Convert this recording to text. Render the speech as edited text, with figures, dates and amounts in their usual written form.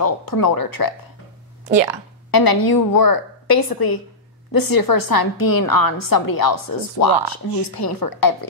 Promoter trip. Yeah. And then you were basically, this is your first time being on somebody else's watch and who's paying for everything.